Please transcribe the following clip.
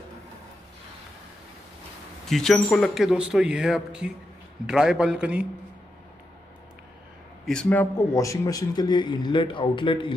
Kitchen को लग के दोस्तों यह है आपकी ड्राई बालकनी। इसमें आपको वॉशिंग मशीन के लिए इनलेट आउटलेट।